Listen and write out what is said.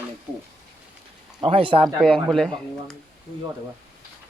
เอาให้สามแปลงพุ่นเลย บักนี่ว่าคือยอดแต่ว่า